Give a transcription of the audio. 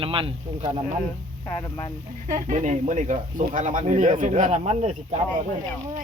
น้ำมัน ส่งค่าน้ำมัน ค่าน้ำมัน มื้อนี้ก็ส่งค่าน้ำมัน มื้อนี้ส่งค่าน้ำมันเลยสิกลับเอาเด้อ เมื่อ